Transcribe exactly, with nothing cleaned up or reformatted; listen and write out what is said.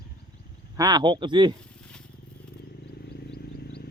ห้าหก FC.